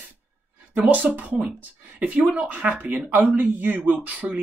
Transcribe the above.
Then what's the point? If you are not happy and only you will truly